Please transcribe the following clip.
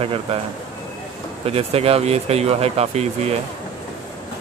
करता है। तो जैसे कि अब ये इसका UI काफ़ी इजी है।